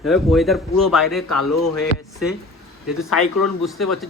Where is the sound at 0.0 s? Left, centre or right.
Centre.